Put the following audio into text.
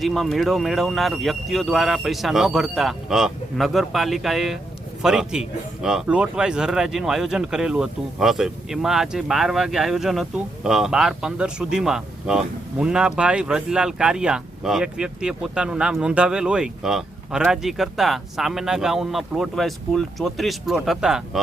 હરાજીમાં મેળો મેળવનાર વ્યક્તિઓ દ્વારા પૈસા ન ભરતા નગરપાલિકાએ ફરીથી પ્લોટ વાઇઝ હરાજીનું આયોજન કરેલું હતું. હા સાહેબ. એમાં આજે 12 વાગે આયોજન હતું. 12:15 સુધીમાં મુન્નાભાઈ વ્રજલાલ કારિયા એક વ્યક્તિએ પોતાનું નામ નોંધાવેલ હોય, હરાજી કરતા સામેના ગાઉનમાં પ્લોટ વાઇઝ કુલ 34 પ્લોટ હતા.